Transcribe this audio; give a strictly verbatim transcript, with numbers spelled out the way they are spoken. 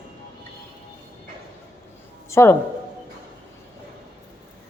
সরো।